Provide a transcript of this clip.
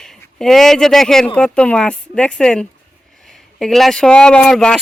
এই যে দেখেন কত মাছ, দেখছেন? এগুলা সব আমার।